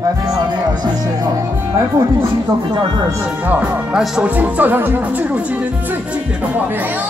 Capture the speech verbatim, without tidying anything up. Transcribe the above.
来，你好，你好，谢谢哈。南部地区都比较热情哈。来，手机照相机记录今天最经典的画面。